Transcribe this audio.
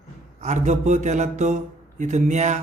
अर्ध प त्याला त, इथं न्या.